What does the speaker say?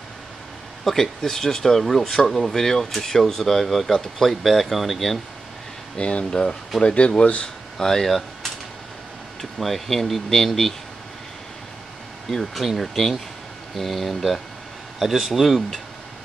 Okay, this is just a real short little video. It just shows that I've got the plate back on again. And what I did was I took my handy dandy ear cleaner thing and I just lubed.